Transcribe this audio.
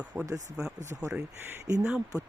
Виходить з гори. І нам потрібно.